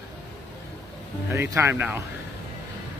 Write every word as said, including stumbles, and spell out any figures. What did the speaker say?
Anytime now.